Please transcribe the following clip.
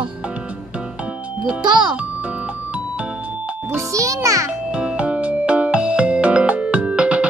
Buto. Busina.